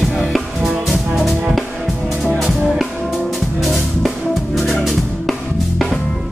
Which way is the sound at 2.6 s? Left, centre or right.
Centre.